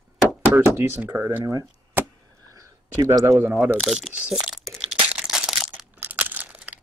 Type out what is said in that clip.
First decent card, anyway. Too bad that was an auto. That'd be sick.